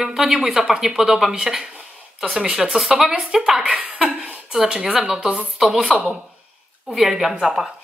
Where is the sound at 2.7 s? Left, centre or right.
Centre.